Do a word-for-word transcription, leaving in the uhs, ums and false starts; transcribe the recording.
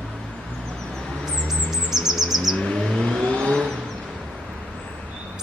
(no speech)